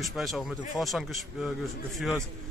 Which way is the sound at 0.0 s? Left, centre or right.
Centre.